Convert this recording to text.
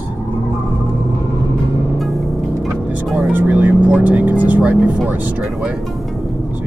This corner is really important because it's right before a straightaway. So